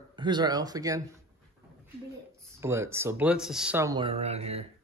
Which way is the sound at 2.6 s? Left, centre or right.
Centre.